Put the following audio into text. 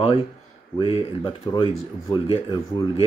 وال Bacteroides vulgaris.